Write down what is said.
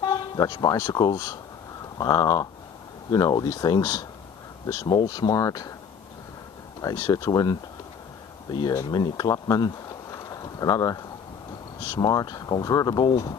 Dutch bicycles. Wow, you know these things. The small Smart, a Citroen, the Mini Clubman, another Smart convertible.